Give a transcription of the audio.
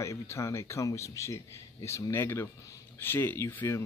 Every time they come with some shit, it's some negative shit, you feel me?